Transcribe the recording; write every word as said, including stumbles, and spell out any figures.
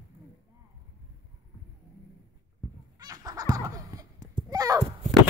No!